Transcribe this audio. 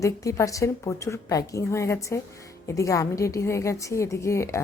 দেখতেই পাচ্ছেন প্রচুর প্যাকিং হয়ে গেছে। এদিকে আমি রেডি হয়ে গেছি, এদিকে।